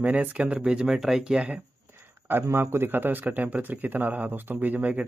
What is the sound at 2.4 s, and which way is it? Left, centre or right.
Speech, right.